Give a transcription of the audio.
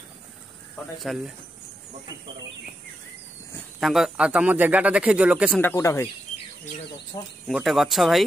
ଚାଲିଲେ ତାଙ୍କ। ଆଉ ତମ ଜାଗାଟା ଦେଖେଇ ଦିଅ, ଲୋକେସନଟା କୋଉଟା ଭାଇ? ଗୋଟେ ଗଛ ଭାଇ।